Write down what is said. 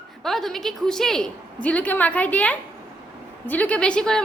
বাবা তুমি কি খুশি জিলুকে মাখাই দিয়ে? জিলুকে বেশি করে।